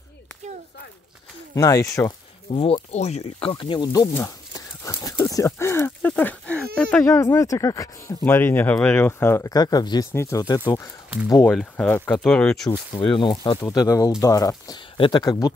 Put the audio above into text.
На еще. Вот. Ой, как неудобно. Это я, знаете, как Марине говорю, как объяснить вот эту боль, которую чувствую, ну, от вот этого удара. Это как будто